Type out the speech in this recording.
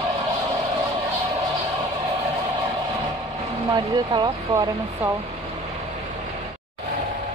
O marido tá lá fora no sol.